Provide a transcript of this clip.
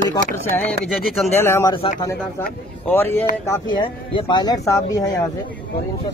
Helicopter से आए हैं। विजय जी चंदेल है हमारे साथ थानेदार साहब, और ये काफी है, ये पायलट साहब भी हैं यहाँ से, और इनको।